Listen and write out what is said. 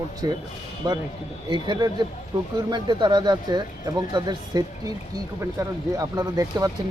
করছে, বাট এখানের যে প্রকিউরমেন্টে তারা যাচ্ছে এবং তাদের সেফটির কী ইকুইপমেন্ট, কারণ যে আপনারা দেখতে পাচ্ছেন।